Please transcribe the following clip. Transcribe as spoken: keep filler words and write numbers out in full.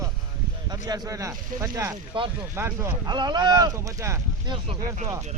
અગિયારસો ના પચાસ, બારસો, બારસો પચાસ, તેરસો.